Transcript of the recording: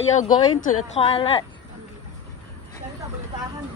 You're going to the toilet.